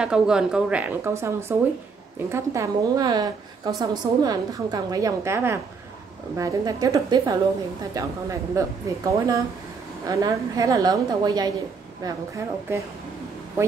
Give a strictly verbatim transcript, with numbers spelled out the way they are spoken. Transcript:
Câu gần, câu rạn, câu sông suối. Những khách ta muốn câu sông suối mà chúng ta không cần phải dòng cá vào và chúng ta kéo trực tiếp vào luôn thì chúng ta chọn con này cũng được, vì cối nó nó khá là lớn, ta quay dây vào cũng khá là ok. Quay.